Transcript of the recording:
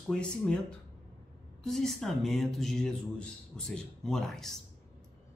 Conhecimento dos ensinamentos de Jesus, ou seja, morais.